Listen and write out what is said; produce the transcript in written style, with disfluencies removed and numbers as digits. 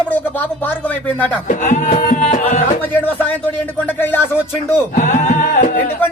ఒక పాపం పారుకమైపోయిందట. కామజేనువ సాయంతో ఎండుకొండ కైలాసం వచ్చిండు. ఎండుకొండ.